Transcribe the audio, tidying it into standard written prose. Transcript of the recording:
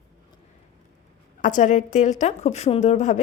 আচারের তেলটা খুব সুন্দরভাবে।